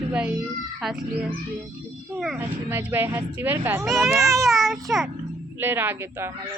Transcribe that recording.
बाई हसली हसली हसली हसली. माझी बाई हसती बरं का आता. बघा, लय राग येतो आम्हाला.